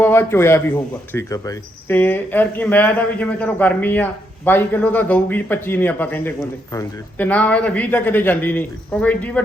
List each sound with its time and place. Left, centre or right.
0.0 s speech: centre